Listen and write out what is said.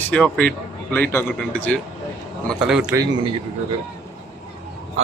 Flight அங்கிட்டு இருந்துச்சு. நம்ம தலைவர் ட்ரைனிங் பண்ணிக்கிட்டு இருக்காரு.